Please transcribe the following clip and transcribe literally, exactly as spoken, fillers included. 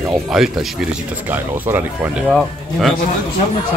Auf alter Schwede sieht das geil aus, oder nicht, Freunde? Ja. Ja?